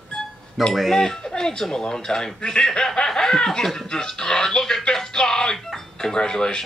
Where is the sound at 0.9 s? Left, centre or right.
Centre.